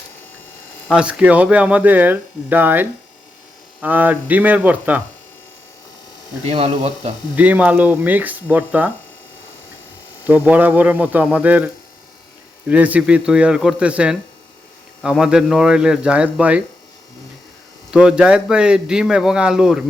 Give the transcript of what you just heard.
আজকে হবে আমাদের ডাল আর ডিমের ভর্তা, ডিম আলু ভর্তা, ডিম আলু মিক্স ভর্তা। তো বরাবরের মতো আমাদের রেসিপি তৈরি করতেছেন আমাদের নড়াইলের জায়েদ ভাই। তো জায়েদ ভাই, ডিম এবং আলুর।